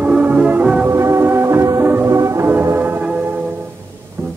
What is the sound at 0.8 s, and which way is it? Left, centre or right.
Music, right.